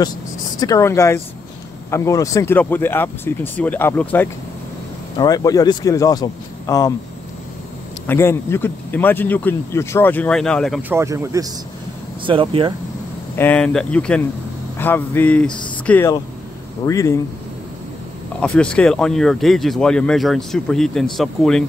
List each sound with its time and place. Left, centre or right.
0.6 s speech: centre
8.1 s speech: centre; by 12.7 s right
13.4 s speech: centre
18.4 s speech: centre